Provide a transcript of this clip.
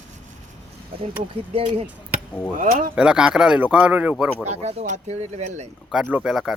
પટેલ પૂખી જ દેવી હે. ઓવે. પેલા કાંકરા લઈ લો, કાંકરા લઈ લો, બરોબર. કાકા તો હાથ ફેરવે એટલે વહેલા લઈ. કાઢ લો પેલા કાઢ.